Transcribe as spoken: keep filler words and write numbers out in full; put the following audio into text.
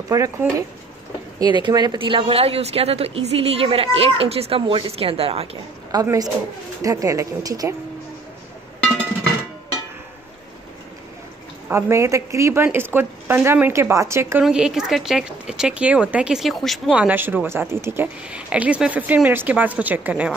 ऊपर रखूँगी। ये देखिए मैंने पतीला बड़ा यूज़ किया था तो इजीली ये मेरा एट इंचेस का मोल्ड इसके अंदर आ गया। अब मैं इसको ढकने लगी हूँ, ठीक है। अब मैं ये तकरीबन इसको पंद्रह मिनट के बाद चेक करूँगी। एक इसका चेक चेक ये होता है कि इसकी खुशबू आना शुरू हो जाती है, ठीक है। एटलीस्ट मैं फिफ्टीन मिनट्स के बाद इसको चेक करने वाली।